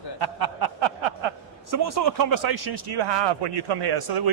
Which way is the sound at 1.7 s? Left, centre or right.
Right.